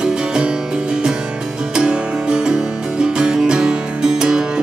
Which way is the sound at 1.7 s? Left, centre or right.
Centre.